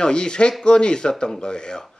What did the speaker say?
이 세 건이 있었던 거예요.